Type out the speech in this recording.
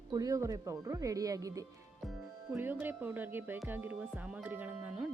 Puliyogare powder ರೆಡಿಯಾಗಿದೆ. ಪುಳಿಯೋಗರೆ ಪೌಡರ್ಗೆ ಬೇಕಾಗಿರುವ ಸಾಮಗ್ರಿಗಳನ್ನು ನಾನು